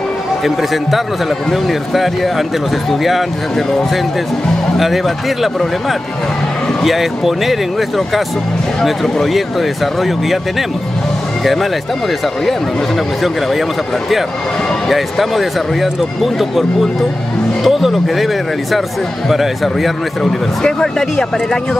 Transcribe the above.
En presentarnos a la comunidad universitaria, ante los estudiantes, ante los docentes, a debatir la problemática y a exponer en nuestro caso nuestro proyecto de desarrollo que ya tenemos y que además la estamos desarrollando, no es una cuestión que la vayamos a plantear, ya estamos desarrollando punto por punto todo lo que debe realizarse para desarrollar nuestra universidad. ¿Qué faltaría para el año